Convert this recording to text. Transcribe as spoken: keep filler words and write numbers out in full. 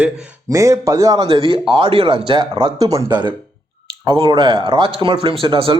மே பதினாறாம் தேதி ஆடியோ லான்ச்சை ரத்து பண்ணிட்டாரு. அவங்களோட ராஜ்கமல் ஃபிலிம்ஸ் இன்டர்நேஷனல்.